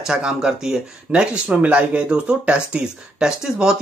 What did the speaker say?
अच्छा काम करती है। नेक्स्ट इसमें मिलाई गई दोस्तों टेस्टिस। टेस्टिस बहुत